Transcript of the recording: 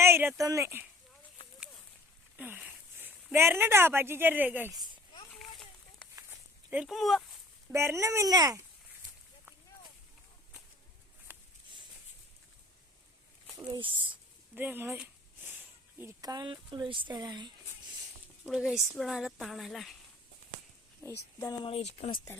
21 വരണട്ടാ, പറ്റിച്ചരുത് guys. തീർക്കും പോവാ വരണം പിന്നെ. ഗൈസ്, ഇത് നമ്മള് ഇരിക്കാനുള്ളൊരു സ്ഥലമാണ് ഇവിടെ. ഗൈസ്, ഇവിടെ നല്ല തണലാണ് ഗൈസ്. ഇതാണ് നമ്മൾ ഇരിക്കുന്ന സ്ഥലം.